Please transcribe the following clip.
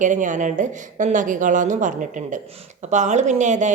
ഞാനാണ്ട് നന്നാക്കിക്കോളാമെന്നും പറഞ്ഞിട്ടുണ്ട്. അപ്പോൾ ആൾ പിന്നെ ഏതായാലും.